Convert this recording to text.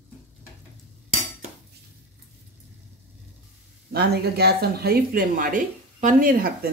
ನಾನೀಗ ಗ್ಯಾಸನ್ನು high flame ಮಾಡಿ ಪನ್ನೀರ್ ಹಾಕ್ತೇನೆ.